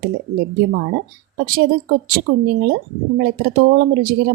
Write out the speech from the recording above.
ലഭ്യമാണ്. പക്ഷേ അത് കൊച്ചു കുഞ്ഞുങ്ങൾ നമ്മൾ എത്രത്തോളം രുചികരമായി.